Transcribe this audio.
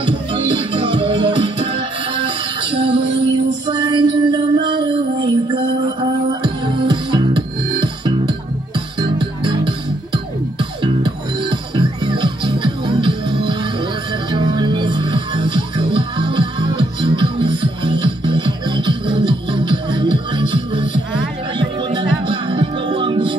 Trouble you find no matter where you go. Oh, oh.